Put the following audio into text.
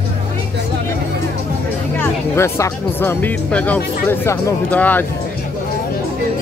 Conversar com os amigos, pegar os preços e as novidades.